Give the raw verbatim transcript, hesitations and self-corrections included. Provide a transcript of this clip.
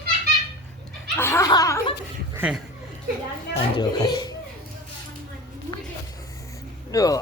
આમ જો ખાલી. જો.